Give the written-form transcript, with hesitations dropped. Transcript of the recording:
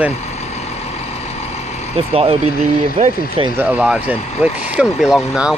In. If not, it'll be the Virgin trains that arrives in, which shouldn't be long now.